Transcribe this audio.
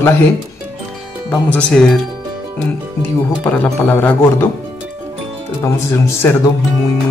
La G. Vamos a hacer un dibujo para la palabra gordo. Entonces vamos a hacer un cerdo muy muy